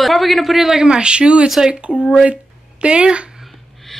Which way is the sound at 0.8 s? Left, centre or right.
Right.